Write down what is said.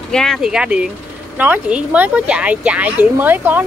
Ga thì ga điện, nó chỉ mới có chạy chỉ mới có.